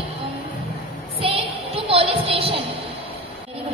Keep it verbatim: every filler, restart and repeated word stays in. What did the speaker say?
Um, say to police station.